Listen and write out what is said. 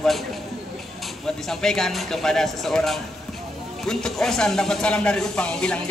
Buat disampaikan kepada seseorang. Untuk Osan dapat salam dari Upang, bilang.